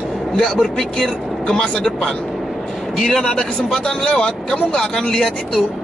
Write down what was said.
Nggak berpikir ke masa depan, giliran ada kesempatan lewat, kamu nggak akan lihat itu.